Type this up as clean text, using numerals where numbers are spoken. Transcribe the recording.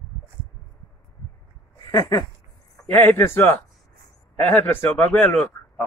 E aí, pessoal? É, pessoal, o bagulho é louco.